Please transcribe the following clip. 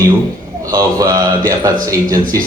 Of the attached agencies.